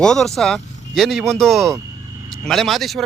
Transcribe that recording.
ಹೋದ ವರ್ಷ ಏನು ಈ ಒಂದು ಮಲೆ ಮಹದೇಶ್ವರ.